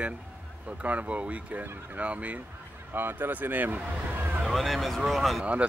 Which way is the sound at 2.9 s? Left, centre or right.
Right.